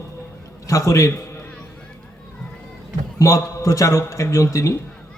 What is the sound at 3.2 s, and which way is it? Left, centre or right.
A man's voice, left.